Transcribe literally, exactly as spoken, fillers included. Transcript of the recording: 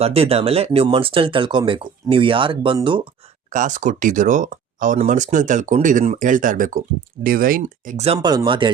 ಬರ್ದಿದ್ದಾದಮೇಲೆ ನೀವು ಮನಸ್ಸಿನಲ್ಲಿ ತಳ್ಕೊಬೇಕು. ನೀವು ಯಾರಿಗೆ ಬಂದು ಕಾಸು ಕೊಟ್ಟಿದ್ದೀರೋ ಅವ್ರನ್ನ ಮನಸ್ಸಿನಲ್ಲಿ ತಳ್ಕೊಂಡು ಇದನ್ನು ಹೇಳ್ತಾ ಇರಬೇಕು. ಡಿವೈನ್ ಎಕ್ಸಾಂಪಲ್ ಒಂದು ಮಾತು.